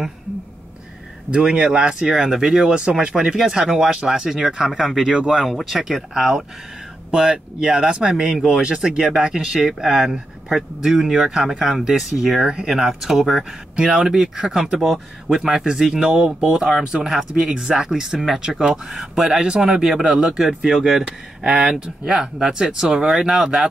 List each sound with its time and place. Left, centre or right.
1.3 s speech: centre
2.7 s speech: centre
5.0 s speech: centre
5.7 s speech: centre
7.1 s speech: centre
18.2 s speech: centre
19.4 s speech: centre
19.7 s speech: centre